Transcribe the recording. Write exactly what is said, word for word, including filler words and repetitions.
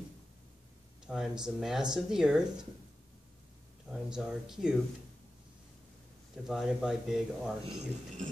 Times the mass of the Earth times r cubed divided by big R cubed.